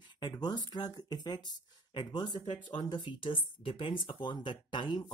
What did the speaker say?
Adverse drug effects, adverse effects on the fetus depends upon the time.